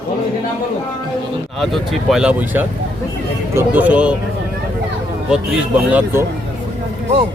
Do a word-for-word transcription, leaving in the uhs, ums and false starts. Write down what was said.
আজ হচ্ছে পয়লা বৈশাখ, চোদ্দোশো বত্রিশ বঙ্গাব্দ।